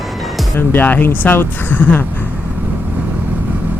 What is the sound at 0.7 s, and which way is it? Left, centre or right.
Speech, left.